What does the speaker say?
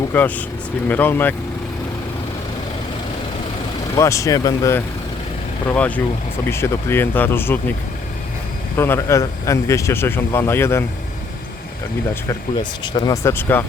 Łukasz z firmy Rolmech. Właśnie będę prowadził osobiście do klienta rozrzutnik Pronar N262 na 1. Jak widać, Herkules 14.